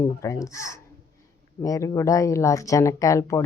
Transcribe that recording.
Friends, మీరు కూడా ఇలా శనక్కాయల పొడి.